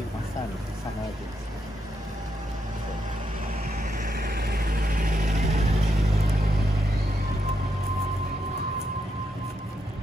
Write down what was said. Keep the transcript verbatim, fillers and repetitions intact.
マッサージ挟まれてます。